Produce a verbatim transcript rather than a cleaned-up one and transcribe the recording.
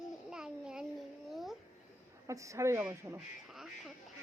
আচ্ছা, সারেগামা শোনো।